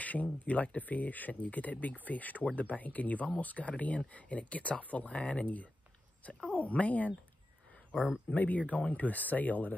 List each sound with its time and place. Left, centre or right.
0.0 s speech: left
8.3 s speech: left